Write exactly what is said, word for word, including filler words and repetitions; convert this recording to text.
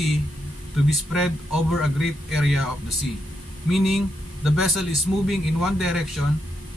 To be spread over a great area of the sea, meaning the vessel is moving in one direction.